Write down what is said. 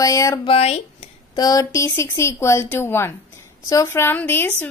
By 36 equal to 1. So from this